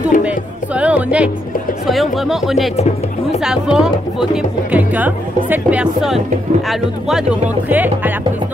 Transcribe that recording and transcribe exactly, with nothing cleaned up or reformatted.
Mais soyons honnêtes, soyons vraiment honnêtes. Nous avons voté pour quelqu'un. Cette personne a le droit de rentrer à la présidence.